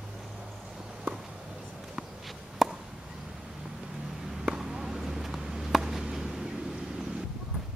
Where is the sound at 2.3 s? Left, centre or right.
Centre.